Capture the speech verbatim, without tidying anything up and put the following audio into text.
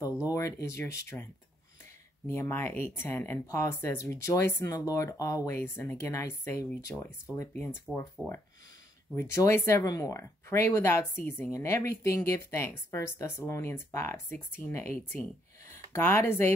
The Lord is your strength. Nehemiah eight ten. And Paul says, rejoice in the Lord always. And again, I say rejoice. Philippians four four. Rejoice evermore. Pray without ceasing. And everything give thanks. First Thessalonians five, sixteen to eighteen. God is able